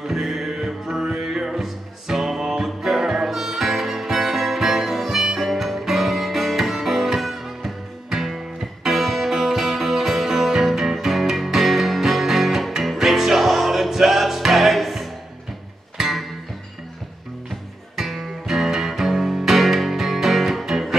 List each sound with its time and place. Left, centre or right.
0.0 s music: centre
16.0 s music: centre
17.9 s music: centre